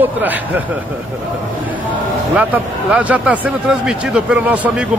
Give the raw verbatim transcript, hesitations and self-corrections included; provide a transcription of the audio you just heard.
Outra. Lá, tá, lá já está sendo transmitido pelo nosso amigo.